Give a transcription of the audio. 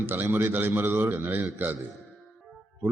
தலைமுறை தலைமுறைதோறும் நிலை நிற்காது.